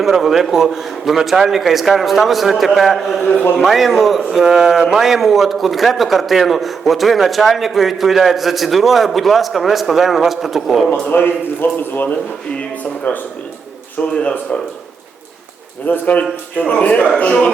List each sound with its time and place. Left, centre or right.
0.0 s a man's voice: centre
11.0 s a man's voice: left
13.1 s speech: left
15.9 s a man's voice: left